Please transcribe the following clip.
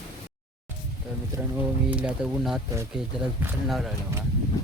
तर मित्रांनो, मी आता उन्हात की जरा फन लावला लागला बघा.